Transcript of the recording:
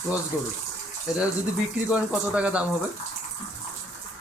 Cross গরু। এটা যদি বিক্রি করেন কত টাকা দাম হবে?